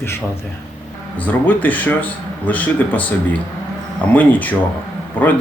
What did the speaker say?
Поспішати. Зробити щось, лишити по собі. А ми нічого. Пройде.